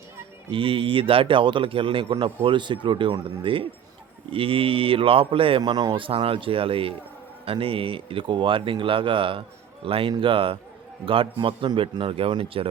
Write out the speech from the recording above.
ఈ దాటి అవతలకి వెళ్ళనీయకుండా పోలీస్ సెక్యూరిటీ ఉంటుంది. ఈ లోపలే మనం స్నానాలు చేయాలి అని ఇది ఒక వార్నింగ్ లాగా లైన్గా ఘాట్ మొత్తం పెట్టినారు, గమనించారు.